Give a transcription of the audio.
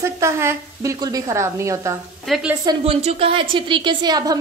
सकता है, बिल्कुल भी ख़राब नहीं होता। अदरक लहसुन भुन चुका है अच्छे तरीके से। अब हम